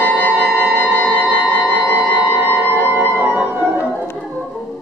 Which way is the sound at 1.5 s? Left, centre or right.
Left.